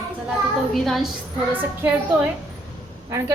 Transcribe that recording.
चला, आता तो विरांश थोडंसं खेळतोय, कारण का.